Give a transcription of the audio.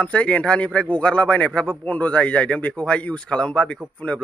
देन्थानिफ्राय गगारलाबायनायफ्राबो बन्द' जायो जाहैदों बेखौहाय इउस खालामोबा, बेखौ फुनोब्ला।